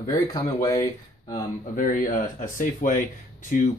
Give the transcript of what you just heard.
A very common way, a safe way to